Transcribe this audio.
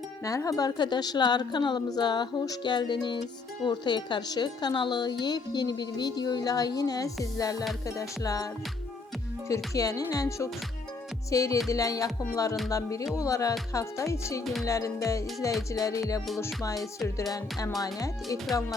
Merhaba arkadaşlar, kanalımıza hoş geldiniz. Ortaya Karışık kanalı yepyeni bir videoyla yine sizlerle arkadaşlar. Türkiye'nin en çok seyredilen yapımlarından biri olarak hafta içi günlerinde izleyicileriyle buluşmayı sürdüren Emanet ekranlara.